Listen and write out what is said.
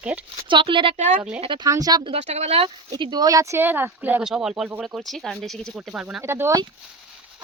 Chocolate একটা, chocolate. একটা Thums up 10 টাকা বালা, একটি দই আছে, দাঁড়া, খুলে দেখো সব অল্প অল্প করে করছি, কারণ বেশি কিছু করতে পারবো না। এটা দই।